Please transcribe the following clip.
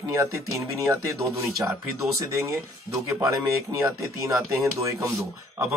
नहीं आते, 3 भी नहीं आते, 2 दूनी 4। फिर 2 से देंगे, 2 के पाड़े में 1 नहीं आते, 3 आते हैं, 2 एकम 2। अब।